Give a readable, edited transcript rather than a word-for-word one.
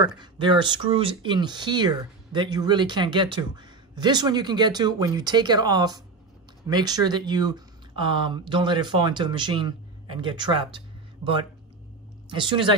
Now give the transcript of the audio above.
There are screws in here that you really can't get to. This one you can get to. When you take it off, make sure that you don't let it fall into the machine and get trapped. But as soon as I